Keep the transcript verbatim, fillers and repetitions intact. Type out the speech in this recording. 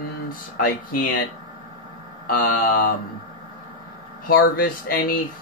I can't, um, harvest anything.